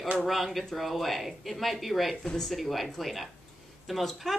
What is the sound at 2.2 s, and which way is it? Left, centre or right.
Speech, centre.